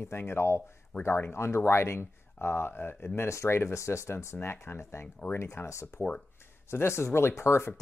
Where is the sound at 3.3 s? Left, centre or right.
Left.